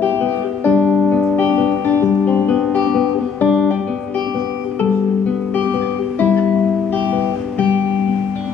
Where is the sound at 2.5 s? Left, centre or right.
Centre.